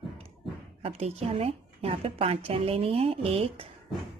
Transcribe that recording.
अब देखिए हमें यहाँ पे 5 चैन लेनी है, 1।